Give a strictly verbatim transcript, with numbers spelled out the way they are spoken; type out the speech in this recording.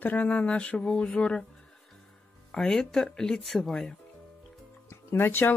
Сторона нашего узора, а это лицевая. Начало.